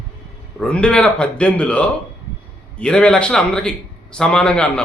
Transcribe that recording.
2018లో 20 లక్షలు అందరికీ సమానంగా అన్నావు.